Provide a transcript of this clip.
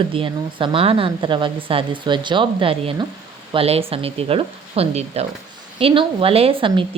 ಅಭಿವೃದ್ಧಿಯನ್ನು ಸಮಾನಾಂತರವಾಗಿ ಸಾಧಿಸುವ ಜವಾಬ್ದಾರಿಯನ್ನು ವಲಯ ಸಮಿತಿಗಳು ಹೊಂದಿದ್ದವು. ಇನ್ನು ವಲಯ ಸಮಿತಿ.